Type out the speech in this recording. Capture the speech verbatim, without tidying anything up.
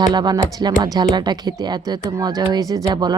ঝালা বানাচ্ছিলাম, আর ঝালাটা খেতে এত এত মজা হয়েছে যা বলার।